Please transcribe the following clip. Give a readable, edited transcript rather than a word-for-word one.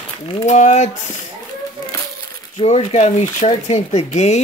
What? George got me Shark Tank the game.